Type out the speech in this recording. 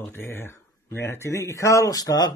Oh dear. Yeah, do you think your car will start?